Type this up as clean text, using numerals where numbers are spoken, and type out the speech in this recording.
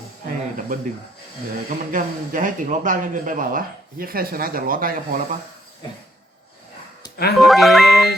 ให้ double ดึงเออก็มันก็จะให้เก่งรอบด้านกันเกินไปเปล่าวะเฮียแค่ชนะจากลอสได้ก็พอแล้วปะ อ่ะโอเค